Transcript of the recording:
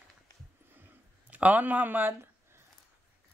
On Muhammad.